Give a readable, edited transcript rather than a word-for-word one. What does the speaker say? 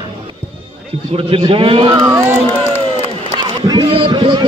Chipkura chin ball.